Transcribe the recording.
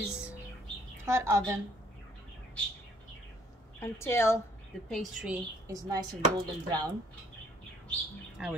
Hot oven until the pastry is nice and golden brown. I would